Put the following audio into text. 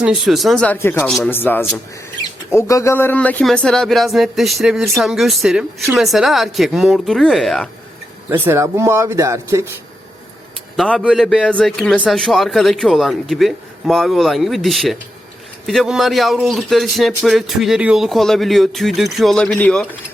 İstiyorsanız erkek almanız lazım. O gagalarındaki mesela biraz netleştirebilirsem gösterim. Şu mesela erkek, mor duruyor ya. Mesela bu mavi de erkek. Daha böyle beyaza yakın mesela şu arkadaki olan gibi, mavi olan gibi dişi. Bir de bunlar yavru oldukları için hep böyle tüyleri yoluk olabiliyor, tüy döküyor olabiliyor.